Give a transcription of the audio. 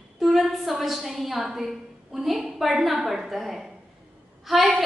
तुरंत समझ नहीं आते, उन्हें पढ़ना पड़ता है। हाय।